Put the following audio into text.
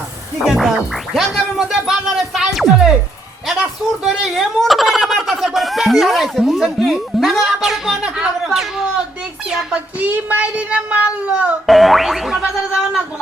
কি গ্যাঞ্জাম? গ্যাঞ্জামের মধ্যে বাজারে চাই চলে এটা সুর ধরে এমন মারা মারতাছে, করে পেটি হারাইছে, বুঝছেন কি? না না, আবারে কয় না কি করে? আব্বা গো, দেখছি আব্বা কি মাইরি না মারলো। এই যে তোমার বাজারে যাওয়া লাগবো।